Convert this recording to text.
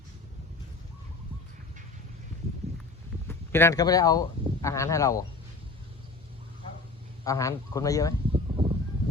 พี่นันเขาไม่ได้เอาอาหารให้เรา อาหารคนมาเยอะไหม?